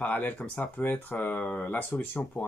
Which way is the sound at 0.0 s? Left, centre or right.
Left.